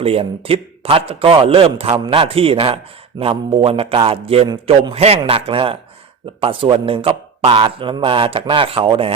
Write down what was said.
ปลี่ยนทิศพัดก็เริ่มทำหน้าที่นะฮะนำมวลอากาศเย็นจมแห้งหนักนะฮะ ปะส่วนหนึ่งก็ปาดมาจากหน้าเขานะ